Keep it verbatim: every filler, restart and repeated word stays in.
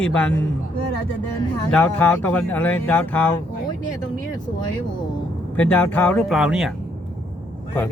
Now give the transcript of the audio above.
นี่มัน เพื่อเราจะเดินทาง downtown ตะวันอะไร downtown โอ้ยเนี่ยตรงเนี้ยสวยโอ้โห เป็น downtown หรือเปล่าเนี่ย